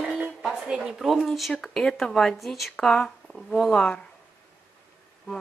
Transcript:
И последний пробничек — это водичка Волар.